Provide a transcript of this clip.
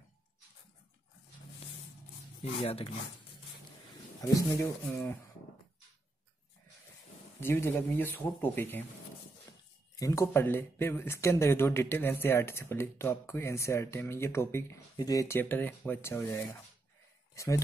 ये याद रखना। अब इसमें जो जीव जगत में ये शॉर्ट टॉपिक है, इनको पढ़ ले, फिर इसके अंदर जो डिटेल NCERT से पढ़ ले तो आपको NCERT में ये टॉपिक, ये जो ये चैप्टर है वो अच्छा हो जाएगा। इसमें।